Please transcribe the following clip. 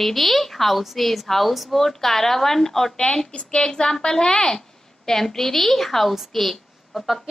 Houses. House boat, caravan और tent किसके example हैं? टेम्परेरी हाउस के। और पक्के।